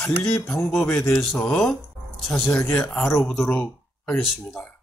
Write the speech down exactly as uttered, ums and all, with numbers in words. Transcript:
관리 방법에 대해서 자세하게 알아보도록 하겠습니다.